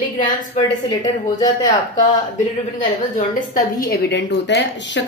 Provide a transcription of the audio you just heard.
Milligrams पर decilitre हो जाता है आपका बिलीरुबिन का लेवल, जॉन्डिस तभी एविडेंट होता है।